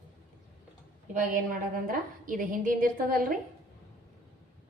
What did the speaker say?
ಇವಾಗ ಏನು ಮಾಡೋದಂದ್ರೆ, ಇದು ಹಿಂದಿಂದ ಇರ್ತದಲ್ರಿ.